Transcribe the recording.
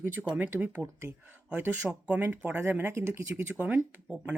কিছু কমেন্ট তুমি পড়তে, হয়তো সব কমেন্ট পড়া যাবে না, কিন্তু কিছু কিছু কমেন্ট মানে।